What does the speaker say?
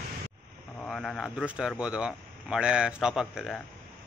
ನನ್ನ ಅದೃಷ್ಟ ಇರ್ಬೋದು, ಮಳೆ ಸ್ಟಾಪ್ ಆಗ್ತದೆ.